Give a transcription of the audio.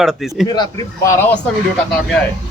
तुम्ही रात्री 12 वाजता व्हिडिओ टाका, आम्ही आहे.